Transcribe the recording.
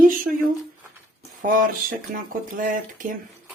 Мішую фаршик на котлетки.